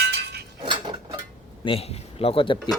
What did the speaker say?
นี่เราก็จะปิด